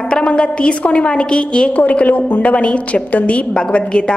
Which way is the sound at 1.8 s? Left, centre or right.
Left.